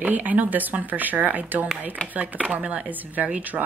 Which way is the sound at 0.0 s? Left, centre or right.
Right.